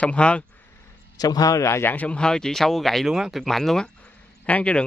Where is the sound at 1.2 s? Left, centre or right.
Left.